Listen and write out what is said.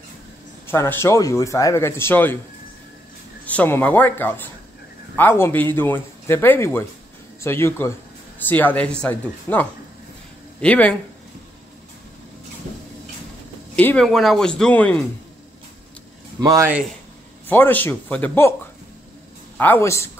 Trying to show you, if I ever get to show you some of my workouts, I won't be doing the baby weight so you could see how the exercise do. No. Even when I was doing my photo shoot for the book, I was